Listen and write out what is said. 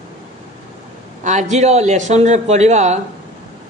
ଆଜିର ଲେସନରେ ପଢ଼ିବା।